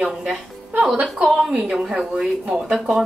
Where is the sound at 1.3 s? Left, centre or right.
Centre.